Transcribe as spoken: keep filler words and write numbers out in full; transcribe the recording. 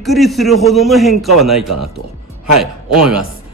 くりするほどの変化はないかなと、はい、思います。